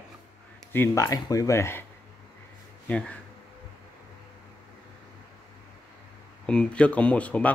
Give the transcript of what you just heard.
Zin bãi mới về nha. Hôm trước có một số bác.